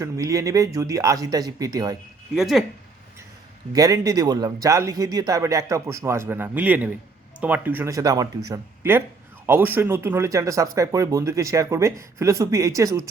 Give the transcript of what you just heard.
মিলিয়ে নেবে যদি 80-80 পেতে হয়, ঠিক আছে? গ্যারেন্টি দিয়ে বললাম, যা লিখে দিয়ে তার বাইরে একটাও প্রশ্ন আসবে না, মিলিয়ে নেবে তোমার টিউশনের সাথে আমার টিউশন, ক্লিয়ার? অবশ্যই নতুন হলে চ্যানেলটা সাবস্ক্রাইব করে বন্ধুকে শেয়ার করবে। ফিলোসফি এইচএস উচ্চ।